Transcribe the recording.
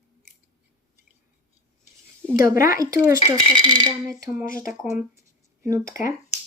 Dobra, i tu jeszcze ostatnią damy, to może taką nutkę.